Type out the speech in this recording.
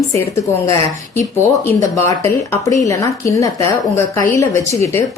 சேர்த்துக்கோங்க. இப்போ இந்த பாட்டில் அப்படி இல்லைன்னா கிண்ணத்தை உங்க கையில வச்சுக்கிட்டு.